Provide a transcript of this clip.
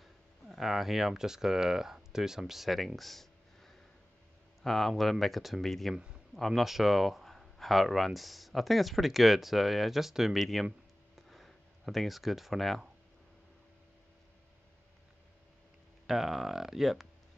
Here I'm just gonna do some settings. I'm gonna make it to medium. I'm not sure how it runs. I think it's pretty good, so yeah, just do medium. I think it's good for now. Yep.